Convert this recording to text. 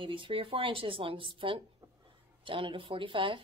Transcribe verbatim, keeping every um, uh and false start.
Maybe three or four inches along this front, down at a forty-five.